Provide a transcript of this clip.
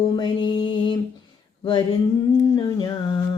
വരുന്നു ഞാൻ.